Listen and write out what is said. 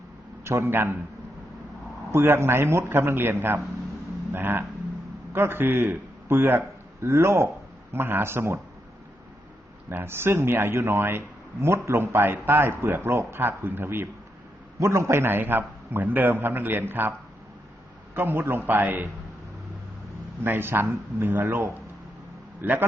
ชนกัน เปลือกไหนมุดครับนักเรียนครับ นะฮะ ก็คือเปลือกโลกมหาสมุทร นะซึ่งมีอายุน้อยมุดลงไปใต้เปลือกโลกภาคพื้นทวีป มุดลงไปไหนครับเหมือนเดิมครับนักเรียนครับ ก็มุดลงไป ในชั้นเนื้อโลก แล้วก็